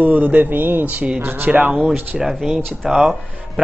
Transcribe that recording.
D20, de tirar 1, de tirar 20 e tal.